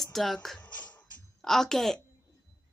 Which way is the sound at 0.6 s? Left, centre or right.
Centre.